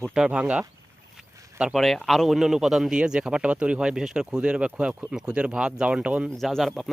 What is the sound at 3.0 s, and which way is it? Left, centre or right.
Speech, centre.